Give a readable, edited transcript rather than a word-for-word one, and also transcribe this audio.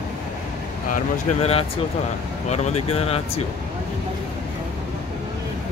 Hármas generáció talán? Harmadik generáció?